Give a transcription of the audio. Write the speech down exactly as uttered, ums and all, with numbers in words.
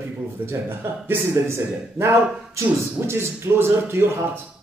People of the Jannah. This is the decision. Now choose which is closer to your heart.